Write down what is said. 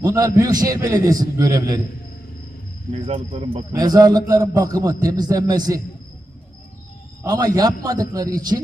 Bunlar Büyükşehir Belediyesi'nin görevleri. Mezarlıkların bakımı. Mezarlıkların bakımı, temizlenmesi. Ama yapmadıkları için.